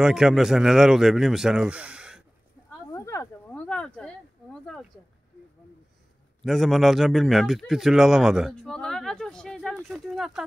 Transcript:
Hayvan kemresen neler oluyor biliyor musun sen? Üf. Onu da alacağım, onu da alacağım. Onu da alacağım. Ne zaman alacağım bilmiyorum. Bir türlü alamadı. Vallahi acı şeylerim şu düğün.